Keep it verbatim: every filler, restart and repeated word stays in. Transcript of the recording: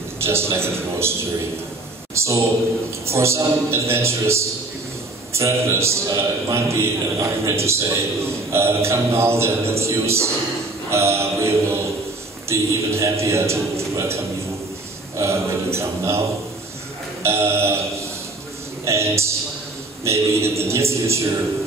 Just like it was during. So for some adventurous travelers, uh, it might be an argument to say, uh, come now, there are no queues. Uh, we will be even happier to, to welcome you uh, when you come now. Uh, and maybe in the near future,